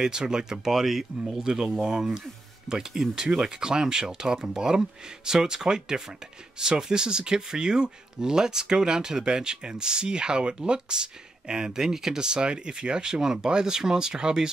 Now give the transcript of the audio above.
It's sort of like the body molded along like into like a clamshell, top and bottom. So it's quite different. So if this is a kit for you, let's go down to the bench and see how it looks. And then you can decide if you actually want to buy this from Monster Hobbies.